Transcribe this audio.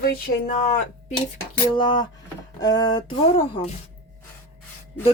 Зазвичай на пів кіла творога.